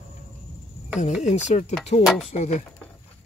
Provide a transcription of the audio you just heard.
And I insert the tool so the